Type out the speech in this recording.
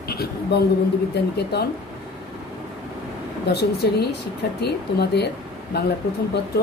বঙ্গবন্ধু বিদ্যানিকেতন দশম শ্রেণী শিক্ষার্থী, তোমাদের বাংলা প্রথম পত্র।